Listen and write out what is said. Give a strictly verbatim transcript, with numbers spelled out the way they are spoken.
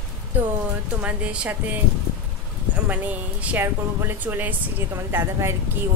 তো তোমাদের সাথে মানে শেয়ার করবো বলে চলে এসেছি যে তোমাদের দাদাভাইয়ের কী।